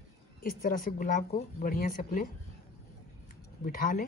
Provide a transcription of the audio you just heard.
इस तरह से गुलाब को बढ़िया से अपने बिठा लें।